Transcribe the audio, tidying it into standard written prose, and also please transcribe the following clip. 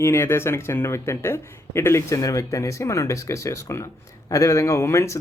ఈయన ఏ దేశానికి చెందిన వ్యక్తి అంటే ఇటలీకి చెందిన వ్యక్తి అనేసి మనం డిస్కస్ చేసుకున్నాం. అదేవిధంగా ఉమెన్స్